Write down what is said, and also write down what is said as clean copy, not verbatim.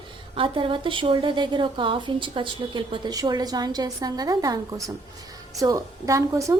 ఆ తర్వాత షోల్డర్ దగ్గర ఒక హాఫ్ ఇంచ్ ఖర్చులోకి వెళ్ళిపోతుంది. షోల్డర్ జాయిన్ చేస్తాం కదా దానికోసం. సో దానికోసం.